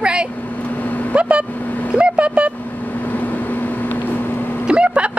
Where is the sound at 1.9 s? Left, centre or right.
Right.